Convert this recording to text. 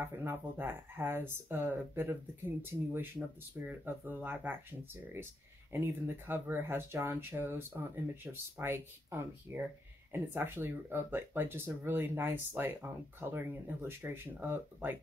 Graphic novel that has a bit of the continuation of the spirit of the live action series. And even the cover has John Cho's image of Spike here. And it's actually like just a really nice like coloring and illustration of like